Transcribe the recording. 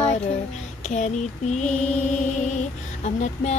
Can it be? I'm not.